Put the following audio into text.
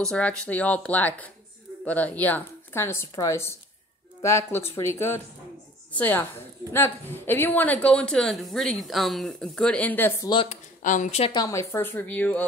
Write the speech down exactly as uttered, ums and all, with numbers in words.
Are actually all black. But uh, yeah, kind of surprised. Back looks pretty good. So yeah, now if you want to go into a really um good in-depth look, um, check out my first review of.